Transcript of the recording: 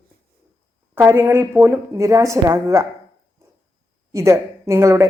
കാര്യങ്ങളിൽ പോലും നിരാശരാകുക. ഇത് നിങ്ങളുടെ